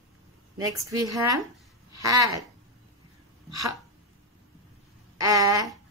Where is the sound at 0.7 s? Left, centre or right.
Centre.